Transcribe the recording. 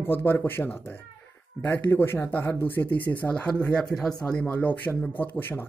बहुत बार क्वेश्चन आता है, डायरेक्टली क्वेश्चन आता है, हर दूसरे तीसरे साल, हर या फिर हर साल ही मान लो ऑप्शन में बहुत क्वेश्चन आता है।